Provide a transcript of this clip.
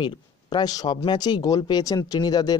প্রায় সব ম্যাচেই গোল পেয়েছেন ত্রিনিদাদের।